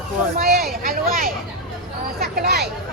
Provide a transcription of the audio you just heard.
सुरमई आहे, हलवा आहे, सकला आहे.